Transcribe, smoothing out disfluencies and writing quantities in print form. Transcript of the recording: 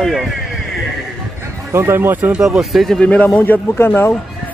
Aí, ó. Então tá mostrando pra vocês em primeira mão direto pro canal.